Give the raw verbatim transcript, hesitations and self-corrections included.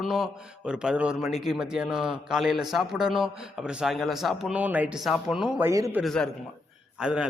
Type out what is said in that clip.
ஒரு பதினோரு மணிக்கு மத்தியானம் காலையில் சாப்பிடணும், அப்புறம் சாயங்காலம் சாப்பிடணும், நைட்டு சாப்பிடணும், வயிறு பெருசாக இருக்குமா. அதனால.